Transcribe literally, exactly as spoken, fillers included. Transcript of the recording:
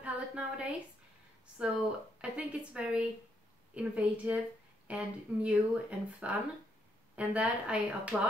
Palette nowadays. So I think it's very innovative and new and fun, and that I applaud.